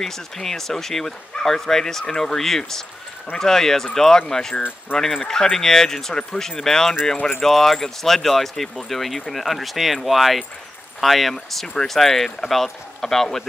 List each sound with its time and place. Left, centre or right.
0.0 s speech: centre